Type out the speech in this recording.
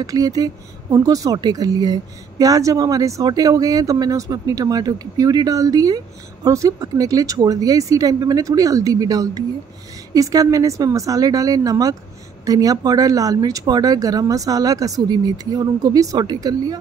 रख लिए थे, उनको सौटे कर लिया है। प्याज जब हमारे सौटे हो गए हैं तो मैंने उसमें अपनी टमाटर की प्यूरी डाल दी है और उसे पकने के लिए छोड़ दिया। इसी टाइम पे मैंने थोड़ी हल्दी भी डाल दी है। इसके बाद मैंने इसमें मसाले डाले, नमक, धनिया पाउडर, लाल मिर्च पाउडर, गरम मसाला, कसूरी मेथी, और उनको भी सौटे कर लिया।